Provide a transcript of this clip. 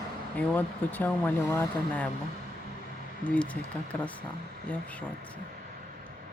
І от почав малювати небо. Дивіться, яка краса. Я в шоці.